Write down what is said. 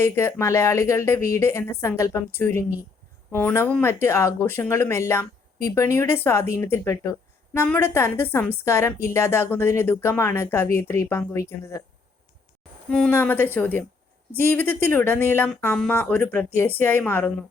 മലയാളികളുടെ വീട് എന്ന സങ്കല്പം ചുരുങ്ങി. ഓണവും മറ്റ് ആഘോഷങ്ങളുമെല്ലാം വിപണിയുടെ സ്വാധീനത്തിൽപ്പെട്ടു. നമ്മുടെ തനത് സംസ്കാരം ഇല്ലാതാകുന്നതിന്റെ ദുഃഖമാണ് കവയിത്രി പങ്കുവയ്ക്കുന്നത്. മൂന്നാമത്തെ ചോദ്യം, ജീവിതത്തിലുടനീളം അമ്മ ഒരു പ്രത്യാശയായി മാറുന്നു.